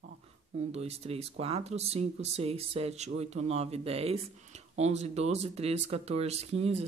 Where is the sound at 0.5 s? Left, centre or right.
Right.